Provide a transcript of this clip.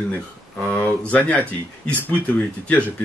занятий испытываете те же